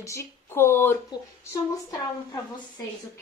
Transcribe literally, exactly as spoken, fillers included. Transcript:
De corpo. Deixa eu mostrar um pra vocês o que